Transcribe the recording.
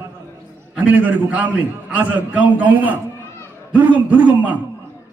हामीले गरेको कामले आज गाउँ गाउँमा, दुर्गम दुर्गममा।